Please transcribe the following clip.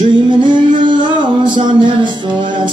Dreaming in the lows, I never thought I'd.